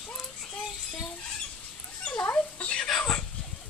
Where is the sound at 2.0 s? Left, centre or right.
Left.